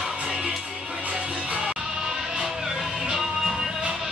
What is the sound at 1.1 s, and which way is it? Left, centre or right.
Music, right.